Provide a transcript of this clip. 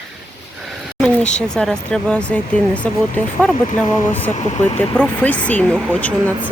Мені ще зараз треба зайти, не забути фарбу для волосся купити. Професійну хочу на це.